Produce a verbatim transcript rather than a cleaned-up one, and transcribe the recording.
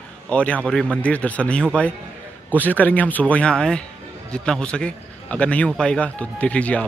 और यहाँ पर भी मंदिर दर्शन नहीं हो पाए। कोशिश करेंगे हम सुबह यहाँ आएँ जितना हो सके, अगर नहीं हो पाएगा तो देख लीजिए आप।